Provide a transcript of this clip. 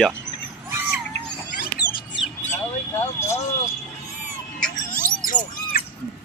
खाओ भाई, खाओ खाओ। लो।